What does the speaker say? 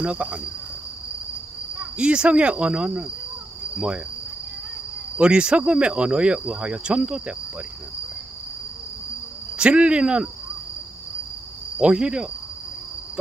언어가 아닌 거예요. 이성의 언어는 뭐예요? 어리석음의 언어에 의하여 전도돼 버리는 거예요. 진리는 오히려.